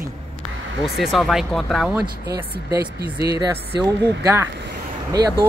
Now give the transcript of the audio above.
Você só vai encontrar onde? S10 Piseiro é seu lugar. 62.